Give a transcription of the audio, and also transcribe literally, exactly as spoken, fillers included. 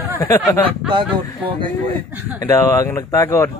Ang nagtagod po kay Kuwait. Daw ang nagtagod.